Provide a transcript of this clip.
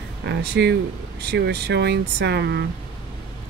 She was showing some.